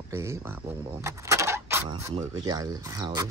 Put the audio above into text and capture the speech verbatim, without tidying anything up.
ទេបាទបងបងបាទមើលកញ្ចៅហើយ។